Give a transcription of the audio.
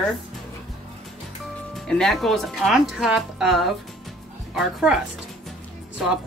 And that goes on top of our crust. So I'll